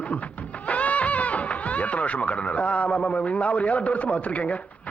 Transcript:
எத்தனை வருஷமா கடை நடத்துற? நான் ஒரு 7-8 வருஷமா வச்சிருக்கேங்க.